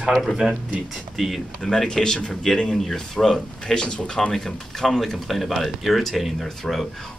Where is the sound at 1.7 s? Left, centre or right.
Centre.